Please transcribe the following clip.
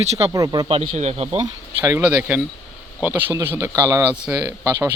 কিছু কাপড়ের উপরে পাড়ি শাড়ি দেখাবো। শাড়িগুলো দেখেন কত সুন্দর সুন্দর কালার আছে, পাশাপাশি।